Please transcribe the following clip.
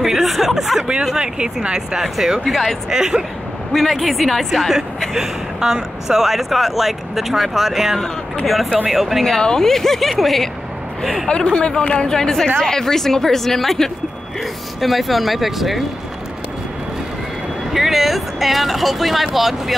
We just met Casey Neistat too. You guys, we met Casey Neistat. So I just got the tripod, and you want to film me opening it? No. Wait. I'm going to put my phone down. I'm trying to text every single person in my phone my picture. Here it is, and hopefully my vlogs will be